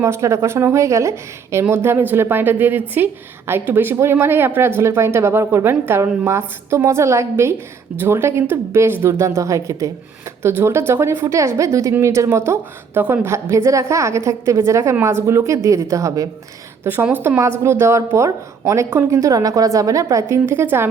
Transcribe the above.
মশলাটা কষানো হয়ে গেলে এর মধ্যে আমি ঝোলের পানিটা দিয়ে দিচ্ছি। আর একটু বেশি পরিমাণেই আপনারা ঝোলের পানিটা ব্যবহার করবেন, কারণ মাছ তো মজা লাগবেই, ঝোলটা কিন্তু বেশ দুর্দান্ত হয় খেতে। তো ঝোলটা যখনই ফুটে আসবে 2-3 মিনিটের মতো, তখন ভেজে রাখা, আগে থাকতে ভেজে রাখা মাছগুলোকে দিয়ে দিতে হবে। তো সমস্ত মাছগুলো দেওয়ার পর অনেকক্ষণ কিন্তু রান্না করা যাবে না, প্রায় 3 থেকে 4।